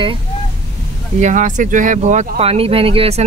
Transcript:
यहाँ से जो है बहुत पानी बहने की वजह से।